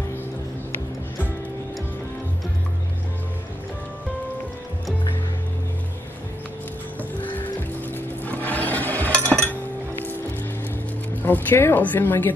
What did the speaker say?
Ok, oven mwen gen.